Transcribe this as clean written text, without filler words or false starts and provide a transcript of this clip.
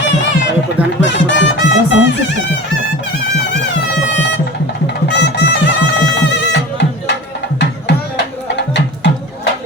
Sound system.